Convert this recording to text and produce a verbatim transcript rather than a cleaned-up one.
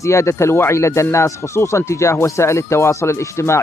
زيادة الوعي لدى الناس، خصوصا تجاه وسائل التواصل الاجتماعي.